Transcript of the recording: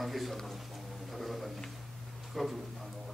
係者の方々に深く。